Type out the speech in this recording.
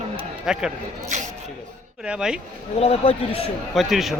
এক কার্টুন। ঠিক আছে। ভাই এগুলো ভাই 3500। 3500।